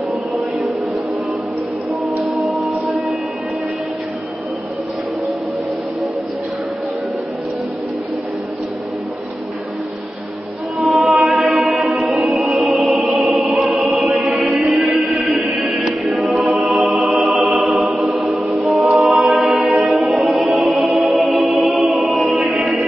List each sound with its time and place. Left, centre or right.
2.3 s music: centre
10.8 s choir: centre
13.2 s music: centre
22.2 s music: centre
22.6 s music: centre